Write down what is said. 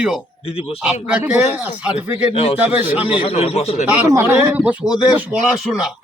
আপনাকে সার্টিফিকেট নিতে হবে স্বামীর, তারপরে ওদের পড়াশোনা।